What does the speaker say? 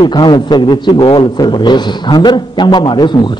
སྒང་ལ་བརྩེགས་རེད། གཅིག་འོག་ལ་བརྩེགས་པ་རེད་ཟེར། གང་ལྟར་རྐྱང་པ་མ་རེད་གསུང་གི་རེད།